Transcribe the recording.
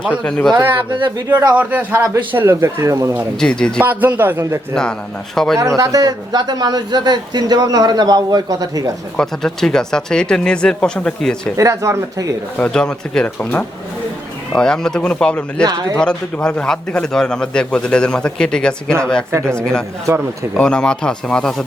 দর্শকরা নির্বাচন করবে। মানে আপনি যে ভিডিওটা করতেন সারা বিশ্বের লোক দেখতেছে মনে করেন। জি জি জি। 5 জন 10 জন দেখতেছে। না না না, সবাই নির্বাচন কারণ যাতে করবে। যাতে মানুষ যাতে চিন্তা ভাবনা করে না বাবু ভাই কথা ঠিক আছে। কথাটা ঠিক আছে। আচ্ছা, এটা নিজের পশমটা কি আছে? এরা জন্মের থেকে এরকম। জন্ম থেকে এরকম না? আমরা তো কোনো প্রবলেম নেই। লেজটা একটু ধরেন তো, একটু ভালো করে হাত দিয়ে খালি ধরেন, আমরা দেখবো যে লেজের মাথা কেটে গেছে কিনা বা অ্যাক্সিডেন্ট হয়েছে কিনা। জন্মের থেকে। ও না, মাথা আছে, মাথা আছে।